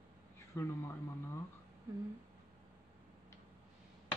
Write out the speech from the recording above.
Ich fülle nochmal einmal nach. Mhm.